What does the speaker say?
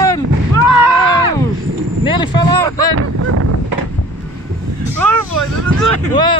Whoa! Nearly fell out then. Oh boy, Whoa!